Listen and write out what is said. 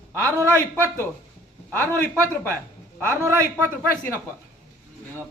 620, 620 ರೂಪಾಯಿ, 620 ರೂಪಾಯಿ ಸೀನಪ್ಪ.